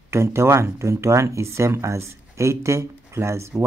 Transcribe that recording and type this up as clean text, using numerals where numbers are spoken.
21. 21 is same as 80 plus 1.